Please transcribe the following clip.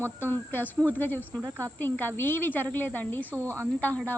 మొత్తం స్మూత్గా చేసుకుంటారు. కాకపోతే ఇంకా అవేవి జరగలేదండి. సో అంత.